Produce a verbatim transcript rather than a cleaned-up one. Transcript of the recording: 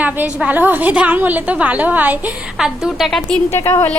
বেশ ভালোভাবে দাম হলে তো ভালো হয়, আর দু টাকা তিন টাকা হলে।